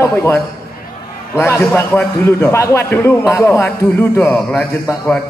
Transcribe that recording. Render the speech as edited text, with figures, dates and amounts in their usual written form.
Pak Kuat. Lanjut Pak Kuat dulu dong. Pak Kuat dulu, monggo. Pak Kuat dulu dong. Lanjut Pak Kuat.